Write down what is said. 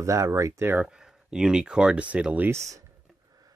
That right there. A unique card to say the least.